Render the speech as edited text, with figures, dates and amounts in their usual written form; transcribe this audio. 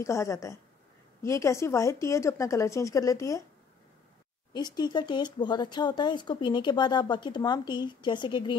कहा जाता है। ये एक ऐसी वाहिद टी है जो अपना कलर चेंज कर लेती है। इस टी का टेस्ट बहुत अच्छा होता है। इसको पीने के बाद आप बाकी तमाम टी जैसे कि ग्रीन।